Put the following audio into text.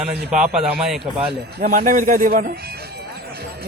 ನಾನೊಂಜಿ ಪಾಪದ ಅಮಾಯಕ ಬಾಲೆ. ಮಂಡೆ మీద ಕೈ ದೀಪಾನು.